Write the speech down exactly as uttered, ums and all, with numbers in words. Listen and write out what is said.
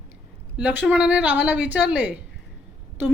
लक्ष्मणाने रामाला विचारले.